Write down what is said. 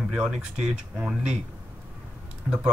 Embryonic stage only. The